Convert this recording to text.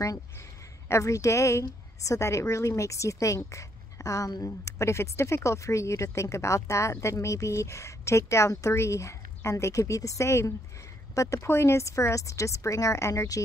Every day so that it really makes you think. But if it's difficult for you to think about that, then maybe take down three and they could be the same. But the point is for us to just bring our energy.